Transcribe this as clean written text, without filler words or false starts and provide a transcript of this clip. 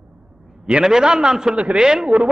எனவேதான் நான் சொல்லுகிறேன், ஒரு